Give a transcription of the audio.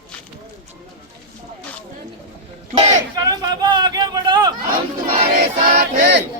बाबा आगे बढ़ो, हम तुम्हारे साथ हैं।